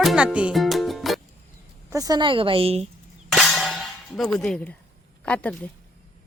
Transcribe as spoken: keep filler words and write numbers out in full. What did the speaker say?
ना ती. तसं नाही ग बाई, बघू दे इकडं, कातर दे.